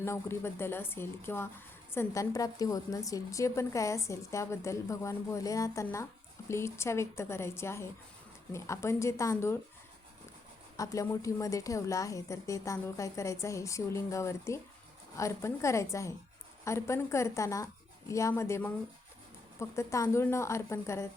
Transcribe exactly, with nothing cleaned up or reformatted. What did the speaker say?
नोकरीबद्दल असेल किंवा संतानप्राप्ती होत नसेल, जे पण काय असेल त्याबद्दल भगवान भोलेनाथांना आपली इच्छा व्यक्त करायची आहे. आणि आपण जे तांदूळ आपल्या मुठीमध्ये ठेवला आहे तर ते तांदूळ काय करायचं आहे, शिवलिंगावरती अर्पण करायचं आहे. अर्पण करताना यामध्ये मग फक्त तांदूळ न अर्पण करता.